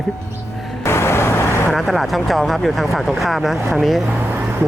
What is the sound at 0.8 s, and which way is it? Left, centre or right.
Vehicle, left.